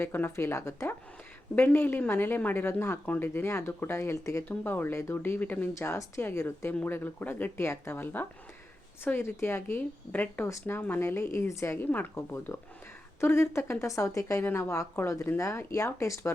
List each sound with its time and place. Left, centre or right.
0.0 s speech: left
1.5 s speech: left
4.4 s speech: left
4.9 s speech: left
5.7 s speech: left
6.8 s speech: left
9.1 s speech: left
10.1 s speech: left
10.4 s speech: left
10.8 s speech: left
11.0 s speech: left
11.9 s speech: left
12.5 s a woman's voice: left